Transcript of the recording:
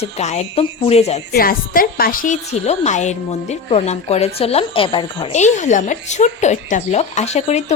গা একদম পুড়ে যাচ্ছে। রাস্তার পাশেই ছিল মায়ের মন্দির, প্রণাম করে চললাম এবার ঘরে। এই হলো আমার ছোট্ট একটা ব্লগ, আশা করি।